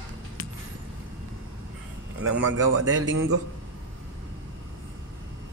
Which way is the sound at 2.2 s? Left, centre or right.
Right.